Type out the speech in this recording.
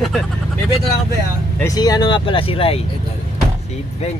Bebe, ito lang ako, be, ah. Eh si ano nga pala, si Ray. Si Ben.